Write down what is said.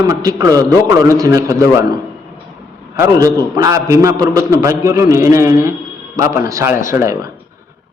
ટીકડો દોકડો નથી નાખ્યો દવાનો, સારું જ હતું. પણ આ ભીમા પરબતનો ભાગ્યો રહ્યો ને, એને બાપાના સાળે ચડાવ્યા.